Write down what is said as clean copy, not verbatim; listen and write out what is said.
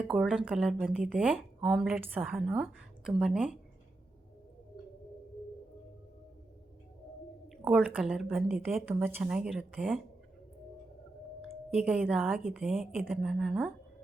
Golden colour ಬಂದಿದೆ. Omelette ಸಹ ತುಂಬಾ ಗೋಲ್ಡ್ ಕಲರ್ ಬಂದಿದೆ, ತುಂಬ ಚೆನ್ನಾಗಿರುತ್ತೆ. ಈಗ ಇದಾಗಿದೆ. ಇದನ್ನು ನಾನು.